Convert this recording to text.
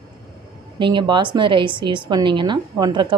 நீங்கள் basmati rice use பண்ணிங்கன்னா 1.5 cup.